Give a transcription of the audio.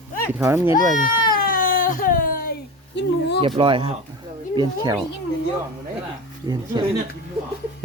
กินข้าวนำยายรวย กินหมู เรียบร้อยครับ เปลี่ยนแข้ว กินหมู เปลี่ยนแข้ว